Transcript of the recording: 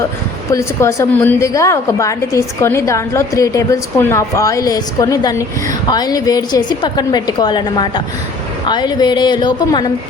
పులుసు కోసం ముందుగా ఒక బాండి తీసుకొని దాంట్లో 3 table spoon of oil వేసుకొని దాన్ని ఆయిల్ని వేడి చేసి పక్కన పెట్టుకోవాలన్నమాట. ఆయిల్ వేడయ్యేలోపు మనం.